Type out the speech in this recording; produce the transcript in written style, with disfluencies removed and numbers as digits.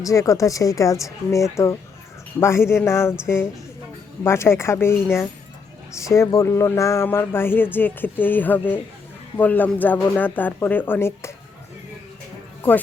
যে কথা সেই কাজ, মেয়ে তো বাহিরে না যে বাসায় খাবেই না। সে বলল, না আমার বাহিরে যেয়ে খেতেই হবে। বললাম যাব না। তারপরে অনেক কষ্ট।